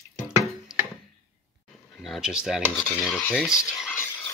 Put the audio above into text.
Now just adding the tomato paste.